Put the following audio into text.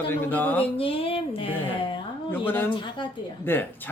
우리 고객님, 네. 아우, 이번엔 얘는 자가드요. 네.